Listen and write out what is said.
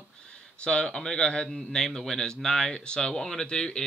So I'm going to go ahead and name the winners now. So what I'm going to do